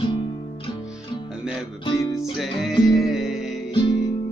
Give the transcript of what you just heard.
I'll never be the same.